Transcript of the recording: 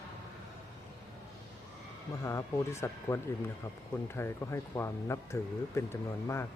มหาโพธิสัตว์กวนอิมนะครับ คนไทยก็ให้ความนับถือเป็นจำนวนมาก